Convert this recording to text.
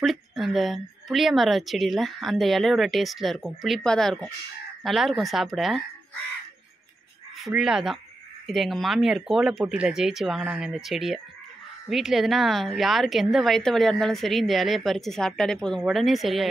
அந்த புளிய மர செடியில் அந்த இலையோட டேஸ்ட்டில் இருக்கும், புளிப்பாக தான் இருக்கும், நல்லாயிருக்கும் சாப்பிட. ஃபுல்லாக தான். இது எங்கள் மாமியார் கோல போட்டியில் ஜெயிச்சு வாங்கினாங்க இந்த செடியை. வீட்டில் எதுனா யாருக்கு எந்த வயிற்று வலியாக இருந்தாலும் சரி, இந்த இலையை பறித்து சாப்பிட்டாலே போதும், உடனே சரியாயிடும்.